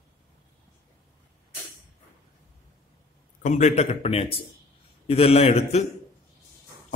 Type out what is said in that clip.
கம்ப்ளீட்டாக கட் பண்ணியாச்சு. இதெல்லாம் எடுத்து.